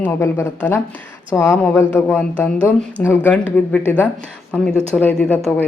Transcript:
Mobile ಬರುತ್ತಲ್ಲ, so ಆ mobile ತಗೋ ಅಂತಂದು ಅಲ್ಲಿ ಗಂಟು ಬಿದ್ದುಬಿಟ್ಟಿದ್ದ. ಮಮ್ಮಿ, ಇದು ಚಲೋ ಇದ್ದಿದ್ದ ತಗೋ.